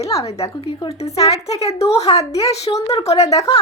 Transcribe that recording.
আমি দেখো কি করতেছি, সাইড থেকে দু হাত দিয়ে সুন্দর করে দেখো।